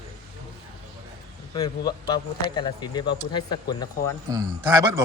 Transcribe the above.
เป็นผู้บ่าวผู้ไทยกาฬสินธุ์เด้บ่าวผู้ไทยสกลนคร ถ่ายเบิดบ่